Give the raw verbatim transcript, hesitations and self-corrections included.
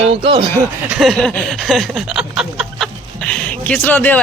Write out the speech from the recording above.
હું કહું, ખીચડો દેવા.